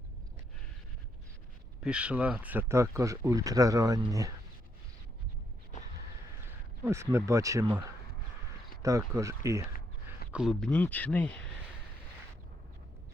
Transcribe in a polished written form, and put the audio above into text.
Пішла, це також ультраранні. Ось ми бачимо також і клубнічний.